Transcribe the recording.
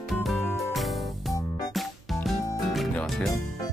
안녕하세요.